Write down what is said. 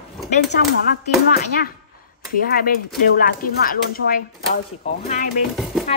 Bên trong nó là kim loại nhá. Phía hai bên đều là kim loại luôn cho em. Đây, chỉ có hai bên.